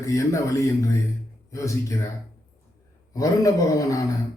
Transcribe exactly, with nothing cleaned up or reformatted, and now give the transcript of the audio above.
என்ன வழி என்று யோசிக்கிறார். வருண பகவானான.